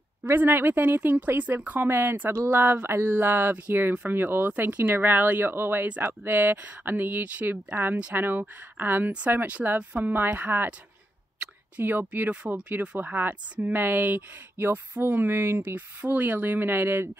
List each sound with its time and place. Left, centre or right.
0.2 s speech: right
5.9 s speech: right
10.1 s speech: right
11.8 s speech: right